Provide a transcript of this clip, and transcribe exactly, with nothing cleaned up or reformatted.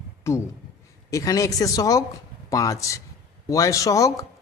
Two. এখানে এক্সের সহগ পাঁচ, ওয়াইয়ের সহগ।